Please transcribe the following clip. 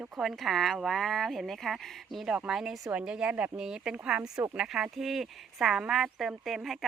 ทุกคนค่ะว้าวเห็นไหมคะ มีดอกไม้ในสวนเยอะแยะแบบนี้เป็นความสุขนะคะที่สามารถเติมเต็มให้กับ